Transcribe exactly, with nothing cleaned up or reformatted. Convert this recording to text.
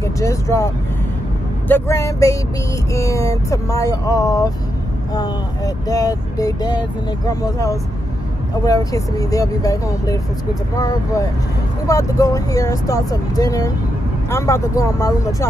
Just dropped the grandbaby and Tamaya off uh, at dad, their dad's and their grandma's house, or whatever case may be. They'll be back home later from school tomorrow. But we're about to go in here and start some dinner. I'm about to go in my room and try.